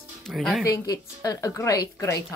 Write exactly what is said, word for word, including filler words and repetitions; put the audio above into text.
I think it's a, a great, great